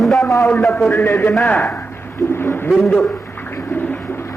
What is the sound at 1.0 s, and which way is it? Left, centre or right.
Speech, left.